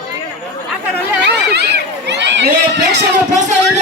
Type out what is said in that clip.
ಪ್ರೇಕ್ಷಕರ ಪ್ರೋತ್ಸಾಹ.